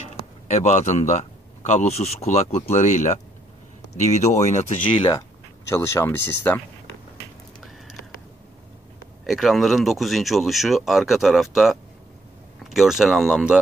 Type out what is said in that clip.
Ebatında kablosuz kulaklıklarıyla, DVD oynatıcıyla çalışan bir sistem. Ekranların 9 inç oluşu arka tarafta görsel anlamda.